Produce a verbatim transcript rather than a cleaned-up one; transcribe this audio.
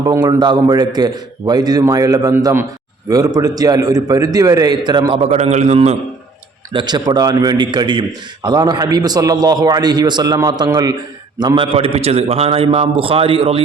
സംഭവങ്ങളുണ്ടാകുമ്പോഴൊക്കെ വൈദ്യുതിയുമായുള്ള ബന്ധം വേർപെടുത്തിയാൽ ഒരു പരിധിവരെ ഇത്തരം അപകടങ്ങളിൽ നിന്ന് രക്ഷപ്പെടാൻ വേണ്ടി കഴിയും. അതാണ് ഹബീബ് സല്ലല്ലാഹു അലൈഹി വസല്ലമ തങ്ങൾ നമ്മെ പഠിപ്പിച്ചത്. മഹാനായ ഇമാം ബുഖാരി റളി.